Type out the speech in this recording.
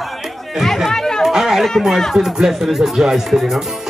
All right, little more, it's been a blessing, it's a joy still, you know.